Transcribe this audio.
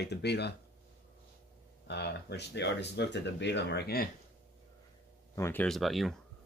The beta, which the artist looked at the beta and were like, eh, no one cares about you.